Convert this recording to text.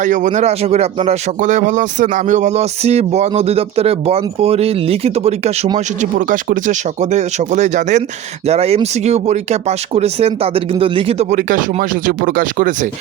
ভাই ও বোনেরা, আশা করি আপনারা সকলে ভালো আছেন, আমিও ভালো আছি। বন অধিদপ্তরে বন প্রহরী লিখিত পরীক্ষার সময়সূচি প্রকাশ করেছে, সকলেই জানেন। যারা এমসিকিউ পরীক্ষায় পাশ করেছেন তাদের কিন্তু লিখিত পরীক্ষার সময়সূচি প্রকাশ করেছে।